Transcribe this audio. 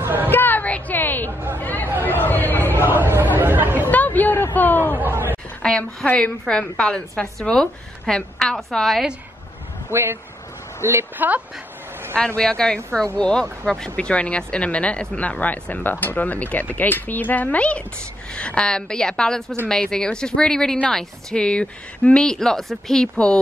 Go, Richie! It's so beautiful. I am home from Balance Festival. I am outside with Le Pup and we are going for a walk. Rob should be joining us in a minute. Isn't that right, Simba? Hold on, let me get the gate for you there, mate. But yeah, Balance was amazing. It was just really, really nice to meet lots of people.